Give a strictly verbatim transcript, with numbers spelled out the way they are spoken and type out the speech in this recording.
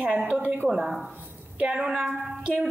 ক্ষান্ত থেকো না, কেননা কেউ।